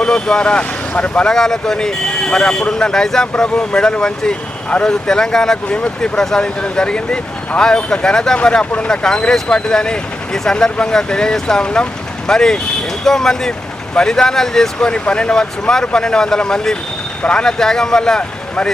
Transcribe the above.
ద్వారా మరి బలగాలతోని మరి అప్పుడున్న నైజాం ప్రభు మెడలు వంచి ఆ రోజు తెలంగాణకు విముక్తి ప్రసాదించడం జరిగింది. ఆ యొక్క ఘనత మరి అప్పుడున్న కాంగ్రెస్ పార్టీదని ఈ సందర్భంగా తెలియజేస్తూ ఉన్నాం. మరి ఎంతోమంది బలిదానాలు చేసుకొని సుమారు 1200 మంది ప్రాణత్యాగం వల్ల మరి.